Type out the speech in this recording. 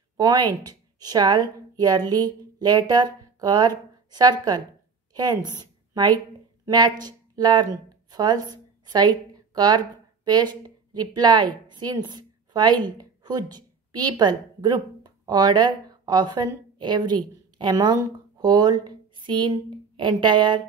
Point, shall, yearly, letter, curve, circle, hence, might, match, learn, false, sight, curve, paste, reply, since, file, whose, people, group, order, often, every, among, whole, scene, entire.